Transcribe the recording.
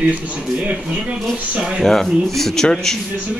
Yeah, it's a church.